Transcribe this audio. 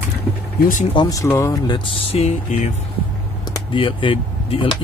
Using Ohm's law, let's see if DLE